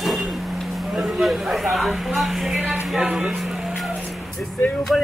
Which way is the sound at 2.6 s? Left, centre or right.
Centre.